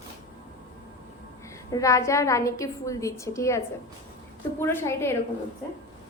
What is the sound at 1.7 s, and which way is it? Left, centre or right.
A woman's voice, centre.